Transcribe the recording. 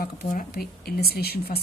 பார்க்க போகிறோம். இப்போ இல்லஸ்ட்ரேஷன் ஃபஸ்ட்.